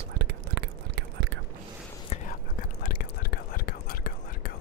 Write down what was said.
Let go, let go, let go, let go. I'm gonna let go, let go, let go, let go, let go.